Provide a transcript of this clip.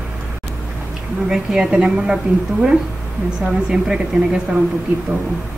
Una vez que ya tenemos la pintura, ya saben siempre que tiene que estar un poquito.